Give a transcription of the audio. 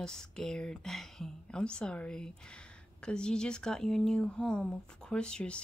Scared. I'm sorry. Because you just got your new home. Of course you're